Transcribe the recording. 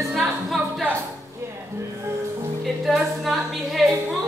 Is not puffed up. It does not behave rudely.